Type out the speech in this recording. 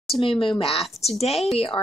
To MooMoo Math. Today we are